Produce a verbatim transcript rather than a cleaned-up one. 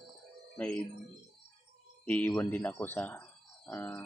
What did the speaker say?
May iiwan din ako sa ah,